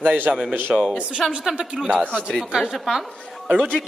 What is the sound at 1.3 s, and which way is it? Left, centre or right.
Speech, right.